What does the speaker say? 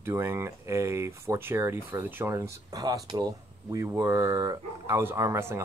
Doing a for charity for the Children's Hospital. I was arm wrestling.